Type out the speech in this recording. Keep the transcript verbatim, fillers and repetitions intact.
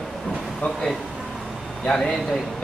Ok. Ya le.